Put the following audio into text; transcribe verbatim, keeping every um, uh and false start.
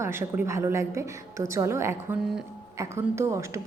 আশা করি ভালো লাগবে। তো চলো এখন এখন তো অষ্ট।